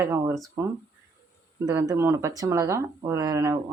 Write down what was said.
ஒரு ஸ்பூன், இது வந்து 3 பச்சை மிளகாய், ஒரு.